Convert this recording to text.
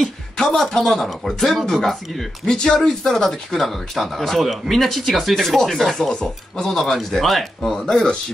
たまたまなの、これ全部が。道歩いてたらだって菊永が来たんだから。そうだよ。みんな父が吸いたくて来てんだから。そうそうそうそう。まあそんな感じで。はい。うん。だけど。